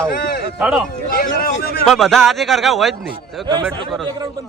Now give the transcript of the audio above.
પણ બધા હાથે કરકા હોય જ નહીં, તમે ગમે એટલું કરો.